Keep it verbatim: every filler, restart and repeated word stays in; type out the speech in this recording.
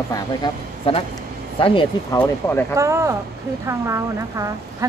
ฝากไว้ครับสาสาเหตุที่เผาเนี่ยเพราะอะไรครับ ก็คือทางเรานะคะ